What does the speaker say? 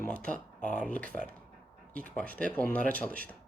Mata ağırlık verdim. İlk başta hep onlara çalıştım.